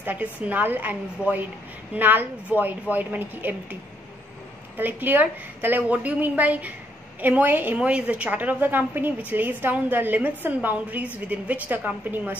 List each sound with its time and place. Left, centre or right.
0.0 s a woman's voice: right
4.7 s a woman's voice: right
7.8 s a woman's voice: centre